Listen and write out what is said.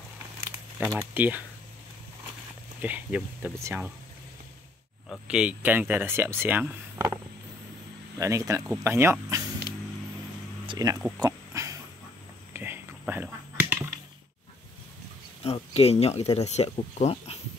Dah mati lah. Okey, jom kita bersiang dulu. Okey, ikan kita dah siap bersiang. Lepas ni kita nak kupas nyok. So, nak kukok. Okey, kupas dulu. Okey, nyok kita dah siap kukok.